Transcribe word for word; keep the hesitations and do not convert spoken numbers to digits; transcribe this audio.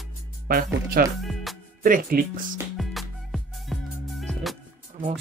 Van a escuchar tres clics. ¿Sí? Vamos.